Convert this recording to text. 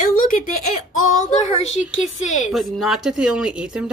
And look at they ate all the Hershey Kisses. But not did they only eat them,